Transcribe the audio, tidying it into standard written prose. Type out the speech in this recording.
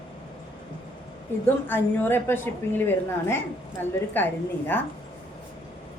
ഇതും 500 പ്ലസ് ഷിപ്പിങ്ങിൽ വരുന്നതാണ്. നല്ലൊരു കരിനീല.